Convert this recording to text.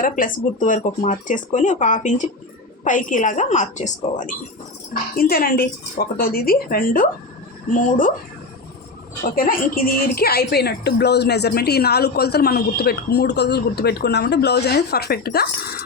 Plus గుర్తు వరకు ఒక మార్క్ చేసుకొని ఒక హాఫ్ ఇంచ్ పైకి ఇలాగా మార్క్ చేసుకోవాలి. ఇంతేనండి. ఒకటోది ఇది, 2, 3, ఓకేనా. ఇంక ఇది వీరికి అయిపోయినట్టు బ్లౌజ్ మెజర్మెంట్. ఈ 4 కొలతలు మనం 3 కొలతలు గుర్తుపెట్టుకున్నామంటే బ్లౌజ్ అనేది పర్ఫెక్ట్గా.